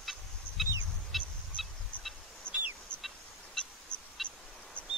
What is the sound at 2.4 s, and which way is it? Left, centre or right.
Fowl, centre.